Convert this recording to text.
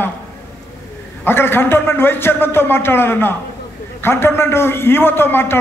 అక్కడ cantonment vice చైర్మన్తో మాట్లాడాలన్నా, cantonment ఈవోతో మాట్లాడాలన్నా.